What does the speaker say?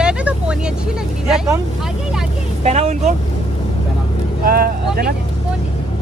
मैंने तो पोनी अच्छी लग रही है। कम आगे आगे पहनाओ इनको। जन्नत।